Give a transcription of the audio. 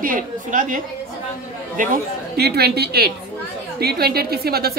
सुना दिए, देखो T28, T28 किसकी मदद से?